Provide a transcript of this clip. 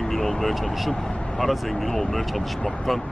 Zengini olmaya çalışın. Para zengini olmaya çalışmaktan.